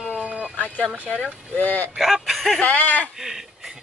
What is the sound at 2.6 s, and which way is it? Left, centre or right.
Speech, left.